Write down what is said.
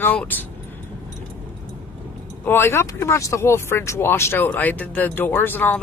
Out. Well, I got pretty much the whole fridge washed out. I did the doors and all.